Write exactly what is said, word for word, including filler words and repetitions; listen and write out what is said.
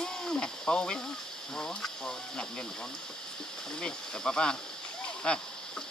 នេះពោវាពោពោអ្នកមានកូននេះតែប៉ាប៉ា។